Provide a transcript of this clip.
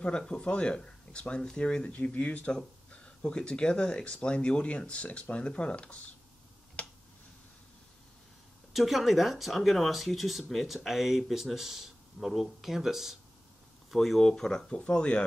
Product portfolio. Explain the theory that you've used to hook it together, explain the audience, explain the products. To accompany that, I'm going to ask you to submit a business model canvas for your product portfolio.